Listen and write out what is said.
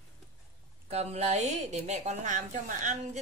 Cầm lấy để mẹ còn làm cho mà ăn chứ.